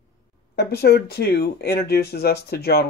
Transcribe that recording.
Episode 2 introduces us to John